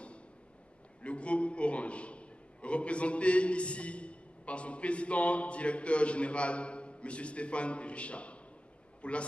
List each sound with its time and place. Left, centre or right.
1.0 s a man's voice: left